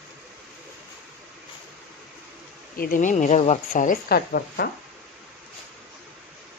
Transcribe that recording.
இதுவுமே mirror work sarees, cut work தான்.